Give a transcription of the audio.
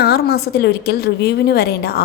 6 മാസത്തിലൊരിക്കൽ റിവ്യൂവിന് വരേണ്ട.